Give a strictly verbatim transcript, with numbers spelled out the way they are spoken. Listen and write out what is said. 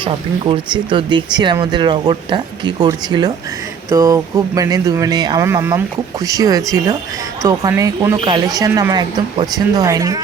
Shopping করছে, তো দেখছিলাম ওদের রগরটা কি করছিল। তো খুব মানে মানে আমার মাম্মাম খুব খুশি হয়েছিল। তো ওখানে কোনো কালেকশান আমার একদম পছন্দ হয়নি।